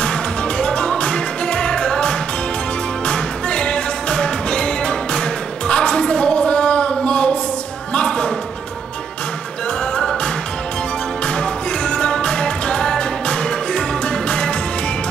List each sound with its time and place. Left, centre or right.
0.0 s music: left
7.9 s a sound: left
9.9 s music: left